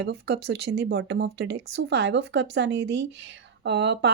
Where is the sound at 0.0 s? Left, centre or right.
Right.